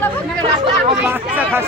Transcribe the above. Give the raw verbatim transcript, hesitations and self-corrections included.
বাচ্চা খাসি।